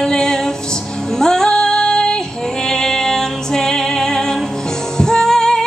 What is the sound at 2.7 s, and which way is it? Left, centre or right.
Music, centre.